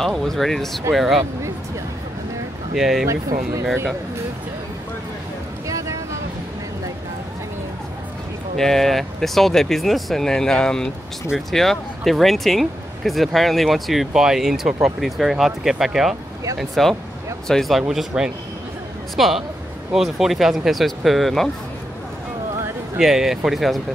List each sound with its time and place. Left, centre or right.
0.0 s speech: centre
2.7 s speech: centre
3.1 s speech: right
5.7 s vehicle: right
8.5 s speech: centre
22.9 s speech: centre